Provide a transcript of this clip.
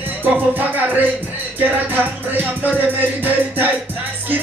Go go faka ring, ke ratang ring, I'm not a very very tight. Skinny.